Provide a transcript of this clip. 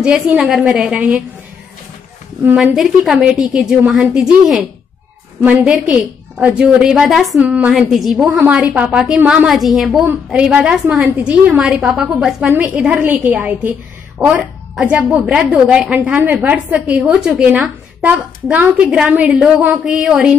जयसिंह नगर में रह रहे हैं। मंदिर की कमेटी के जो महंत जी हैं, मंदिर के जो रेवादास महंत जी, वो हमारे पापा के मामा जी हैं। वो रेवादास महंत जी हमारे पापा को बचपन में इधर लेके आए थे और जब वो वृद्ध हो गए, 98 वर्ष के हो चुके ना, तब गांव के ग्रामीण लोगों की और इन